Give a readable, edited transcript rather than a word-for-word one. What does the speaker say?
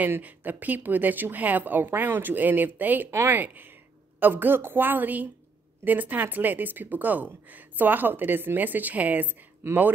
The people that you have around you. And if they aren't of good quality, then it's time to let these people go. So I hope that this message has motivated.